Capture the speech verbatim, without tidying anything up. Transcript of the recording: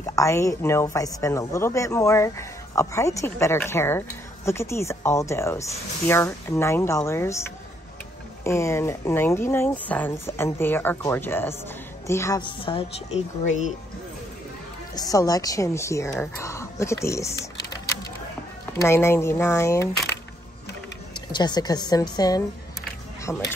I know if I spend a little bit more, I'll probably take better care. Look at these Aldos. They are nine dollars and ninety-nine cents and they are gorgeous. They have such a great selection here. Look at these. nine ninety-nine. Jessica Simpson. How much